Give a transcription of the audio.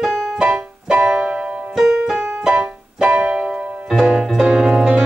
(no speech)